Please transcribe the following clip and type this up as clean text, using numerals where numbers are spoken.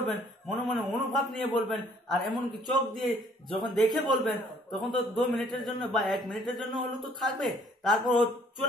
মনে মনে অনুভব নিয়ে বলবেন, আর এমনকি চোখ দিয়ে যখন দেখে বলবেন তখন তো 2 মিনিটের জন্য বা 1 মিনিটের জন্য হলেও তো থাকবে, তারপর ও চলে।